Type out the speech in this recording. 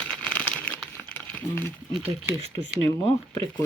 Такий штучний мох, прикольний.